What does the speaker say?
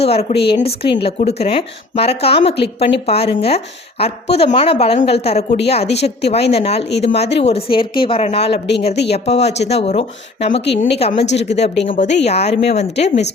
வரக்கூடிய எண்ட் ஸ்க்ரீனில் கொடுக்குறேன். மறக்காமல் கிளிக் பண்ணி பாருங்கள். அற்புதமான பலன்கள் தரக்கூடிய அதிசக்தி வாய்ந்த நாள். இது மாதிரி ஒரு சேர்க்கை வர நாள் அப்படிங்கிறது எப்போவாச்சும் தான் வரும். நமக்கு இன்றைக்கி அமைஞ்சிருக்குது அப்படிங்கும்போது யாருமே வந்துட்டு மிஸ்